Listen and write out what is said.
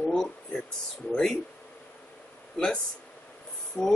4xy plus 4.